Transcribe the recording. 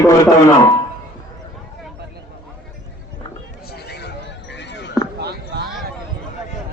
కోరుతా ఉన్నాం.